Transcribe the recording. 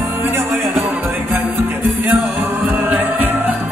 เดี๋ยวไว้ลงเลยใครเจ็บเดียวเลย